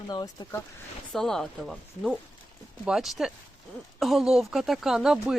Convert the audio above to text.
Вона ось така салатова. Ну, бачите, головка така набита.